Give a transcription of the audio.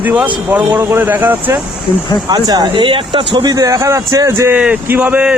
দিবস বড় বড় করে দেখা যাচ্ছে। আচ্ছা, এই একটা ছবি দেখা যাচ্ছে যে কিভাবে।